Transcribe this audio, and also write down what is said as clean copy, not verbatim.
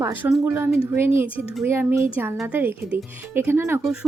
বাসনগুলো আমি ধুয়ে নিয়েছি, ধুয়ে আমি এই জানলাতে রেখে দিই। এখানে না খুব।